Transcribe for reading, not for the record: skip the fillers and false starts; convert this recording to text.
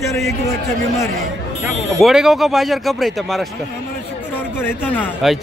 एक बच्चा बीमार है। गोरेगाव का बाजार कब रहता महाराष्ट्र का? हमारा शुक्रवार को रहता ना। अच्छा।